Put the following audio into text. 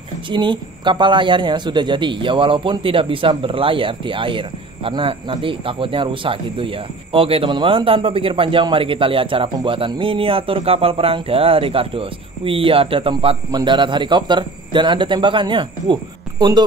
Ini kapal layarnya sudah jadi ya, walaupun tidak bisa berlayar di air karena nanti takutnya rusak gitu ya. Oke teman-teman, tanpa pikir panjang mari kita lihat cara pembuatan miniatur kapal perang dari kardus. Wih, ada tempat mendarat helikopter dan ada tembakannya. Untuk